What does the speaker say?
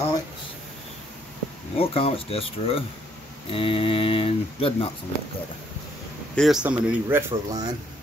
Comics, more comics, Destro, and Dreadnoks on that cover. Here's some of the new retro line.